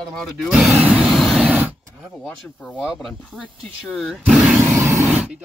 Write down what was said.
Him how to do it. I haven't watched him for a while, but I'm pretty sure he